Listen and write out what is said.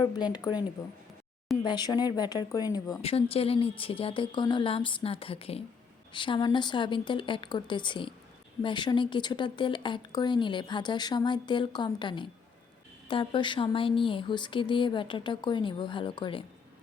Blend করে নিব। বেসনের ব্যাটার করে নিব। বেসন চেলে নিচ্ছি যাতে কোনো লাম্পস না থাকে। সামান্য সয়াবিন তেল অ্যাড করতেছি। বেসনে কিছুটা তেল অ্যাড করে নিলে ভাজার সময় তেল কম টানে। তারপর সময় নিয়ে হুস্কি দিয়ে ব্যাটারটা করে নিব ভালো করে।